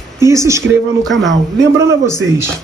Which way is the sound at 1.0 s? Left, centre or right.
Centre.